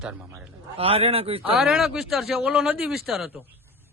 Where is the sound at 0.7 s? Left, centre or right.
Right.